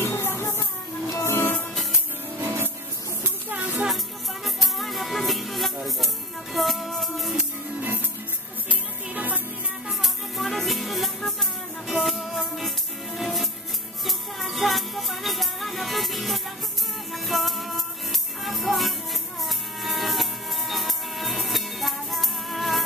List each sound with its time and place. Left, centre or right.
0.0 s music: left
3.4 s music: right
4.6 s music: centre
8.6 s music: right
9.8 s music: centre